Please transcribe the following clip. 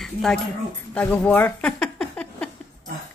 Tug of war.